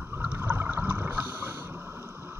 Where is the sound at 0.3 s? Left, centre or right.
Right.